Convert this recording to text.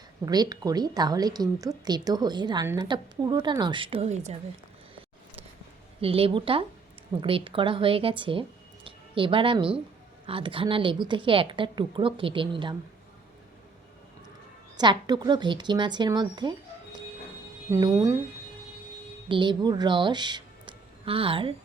Great করি তাহলে কিন্তু তেতো হয়ে রান্নাটা পুরোটা নষ্ট হয়ে যাবে। লেবুটা গ্রেট করা হয়ে গেছে। এবার আমি আধখানা লেবু থেকে একটা টুকরো কেটে নিলাম। 4 টুকরো ভেটকি মাছের মধ্যে নুন, লেবুর রস আর